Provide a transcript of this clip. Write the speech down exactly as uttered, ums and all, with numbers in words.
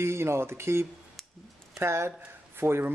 You know, the key pad for your remote.